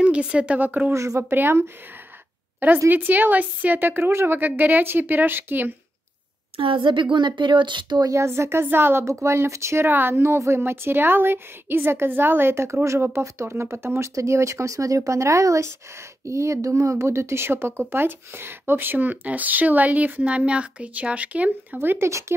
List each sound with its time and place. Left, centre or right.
0.0 s speech: centre
0.9 s speech: right
1.3 s a woman's voice: right
2.9 s speech: right
7.2 s speech: right
8.1 s a woman's voice: right
9.0 s a woman's voice: right
21.7 s a woman's voice: right